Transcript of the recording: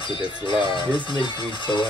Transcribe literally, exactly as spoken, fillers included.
To this love. This makes me so